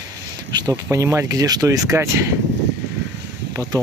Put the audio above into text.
Чтобы понимать, где что искать потом.